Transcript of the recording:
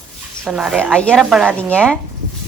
So நிறைய ஐயரப்படாதீங்க.